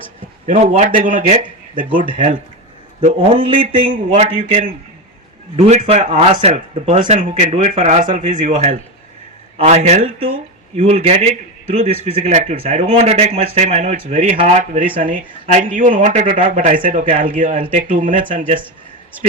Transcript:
You know what they're going to get? The good health. The only thing what you can do it for ourselves, the person who can do it for ourselves is your health. Our health, you will get it through this physical activities. I don't want to take much time. I know it's very hot, very sunny. I even wanted to talk, but I said, okay, I'll take 2 minutes and just speak.